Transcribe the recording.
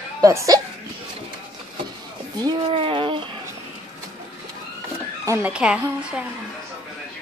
But see, viewer and the Calhoun family.